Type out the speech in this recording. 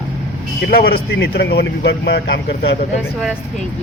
કેટલા વર્ષથી નેત્રંગ વન વિભાગમાં કામ કરતા હતા તમે? 10 વર્ષ થઈ.